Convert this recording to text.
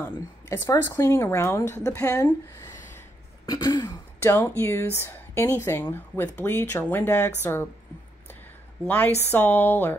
As far as cleaning around the pen, don't use anything with bleach or Windex or Lysol or